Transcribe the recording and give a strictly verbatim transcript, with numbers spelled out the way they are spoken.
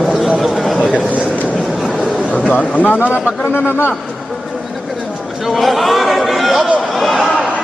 అన్నా అన్నా పక్కన అన్నా.